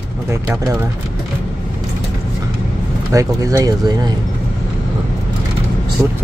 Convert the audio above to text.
Ok, kéo cái đầu ra. Đây có cái dây ở dưới này. Rút.